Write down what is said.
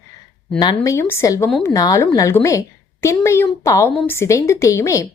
நன்மையும் செல்வமும் நாளும் நல்குமே, திண்மையும் பாவமும் சிதைந்து தேயுமே.